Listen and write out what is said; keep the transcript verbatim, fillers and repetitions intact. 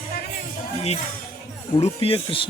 ಈ ಉಡುಪಿಯ ಕೃಷ್ಣ.